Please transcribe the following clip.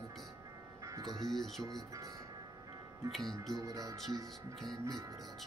Today, because he is your everything. You can't do it without Jesus. You can't make it without Jesus.